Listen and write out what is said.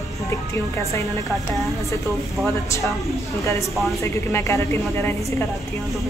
देखती हूँ कैसा इन्होंने काटा है। वैसे तो बहुत अच्छा इनका रिस्पॉन्स है क्योंकि मैं कैराटिन वगैरह इन्हीं से कराती हूँ। तो।